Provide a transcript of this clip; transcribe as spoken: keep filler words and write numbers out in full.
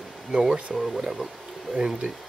north or whatever, in the